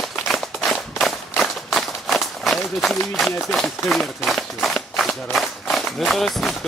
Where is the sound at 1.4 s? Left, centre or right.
Centre.